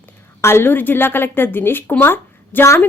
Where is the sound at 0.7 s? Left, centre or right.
Left.